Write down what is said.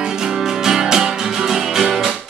(no speech)